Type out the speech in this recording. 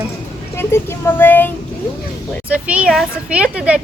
Він такий маленький. Софія, Софія, ти де?